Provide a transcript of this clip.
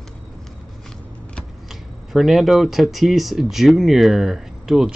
Fernando Tatis Jr., dual